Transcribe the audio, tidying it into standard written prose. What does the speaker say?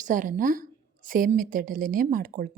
ಸಾರನ್ನು same ಮೆಥಡಲ್ಲೇ ಮಾಡ್ಕೊಳ್ಬೋದು.